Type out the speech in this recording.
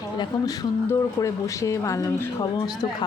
এরকম সুন্দর করে বসে সমস্ত।